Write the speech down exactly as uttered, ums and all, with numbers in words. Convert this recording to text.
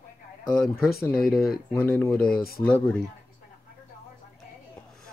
uh, impersonator went in with a celebrity.